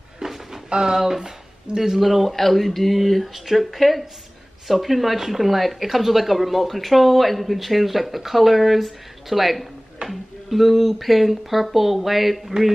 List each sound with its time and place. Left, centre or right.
0.2 s a sound: centre
0.7 s speech: right
2.0 s speech: centre
2.3 s speech: centre